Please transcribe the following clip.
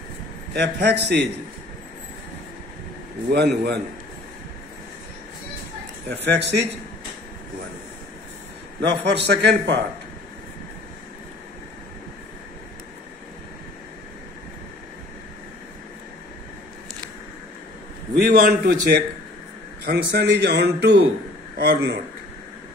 Fx is 1 1. Fx is 1 1. Now for second part, we want to check function is onto or not.